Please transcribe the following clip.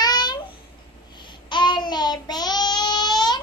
11.